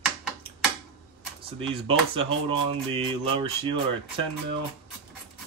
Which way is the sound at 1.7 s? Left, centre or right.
Centre.